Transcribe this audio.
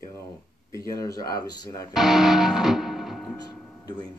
You know, beginners are obviously not going to be doing.